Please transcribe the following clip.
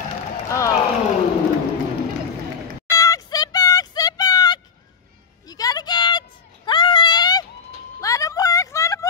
Oh. Back, sit back, sit back. You gotta get. Hurry. Let him work, let him